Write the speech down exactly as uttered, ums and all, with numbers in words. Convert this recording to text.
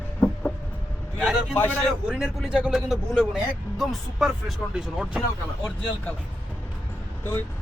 দুই হাজার বাইশের। হরিণের কলিজা করলে কিন্তু ভুল হবে না, একদম super fresh condition, original colour. Original colour. তো।